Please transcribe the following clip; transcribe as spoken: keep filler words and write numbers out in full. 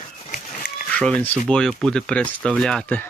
Що він собою буде представляти.